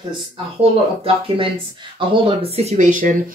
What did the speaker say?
There's a whole lot of documents, a whole lot of situation.